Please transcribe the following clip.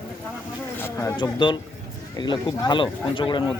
আপনার জগদল, এগুলো খুব ভালো পঞ্চগড়ের মধ্যে।